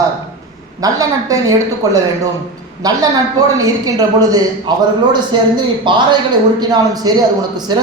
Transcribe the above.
நல்ல நட்பை நீ எடுத்துக்கொள்ள வேண்டும். நல்ல நட்போடு நீ இருக்கின்ற பொழுது அவர்களோடு சேர்ந்து நீ பாறைகளை உருட்டினாலும் சரி, அது உனக்கு சிறந்த.